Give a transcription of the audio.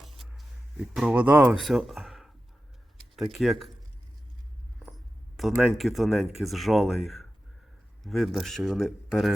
І провода ось такі, як тоненькі-тоненькі, зжали їх. Видно, що вони.